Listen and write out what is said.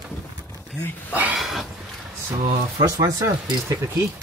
Okay. So first one, sir, please take the key.